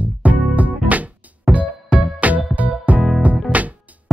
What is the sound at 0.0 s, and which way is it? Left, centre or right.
Music, right.